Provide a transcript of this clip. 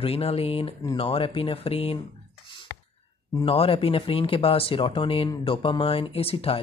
Adrenaline, norepinephrine, norepinephrine के बाद serotonin, dopamine, acetyl.